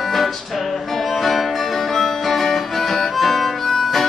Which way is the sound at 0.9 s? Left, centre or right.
Centre.